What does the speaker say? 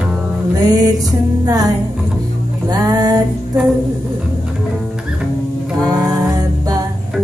Late tonight, blackbird, bye bye.